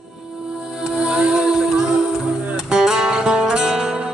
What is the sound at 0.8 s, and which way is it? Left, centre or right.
Music, centre.